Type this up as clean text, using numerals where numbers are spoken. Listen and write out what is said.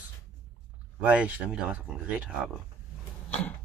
Weil ich dann wieder was auf dem Gerät habe.